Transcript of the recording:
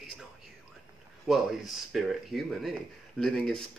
He's not human. Well, he's spirit human, isn't he? Living his